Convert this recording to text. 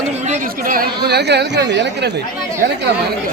Video తీసుకుంటా. వెనక్కి వెనక్కి రండి, వెనక్కి రండి, వెనక్కి రమ్మా, వెనక్కి.